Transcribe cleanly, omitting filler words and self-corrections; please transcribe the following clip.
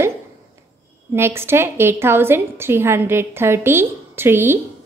Next है 8333।